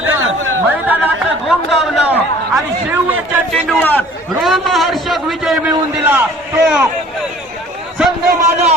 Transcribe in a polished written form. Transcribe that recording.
मैदानाचं गोंगावलं आणि शेवटच्या चेंडूवर रोमहर्षक विजय मिळवून दिला तो संघ मानव.